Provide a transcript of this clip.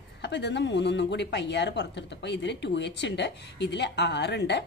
അപ്പോൾ ഇതൊന്ന് മൂന്നൊന്നും കൂടി പൈ ആർ പുറത്തെടുത്തപ്പോൾ ഇതിൽ 2h ഉണ്ട്, ഇതിൽ r ഉണ്ട്.